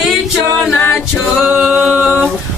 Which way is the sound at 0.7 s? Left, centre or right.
Left.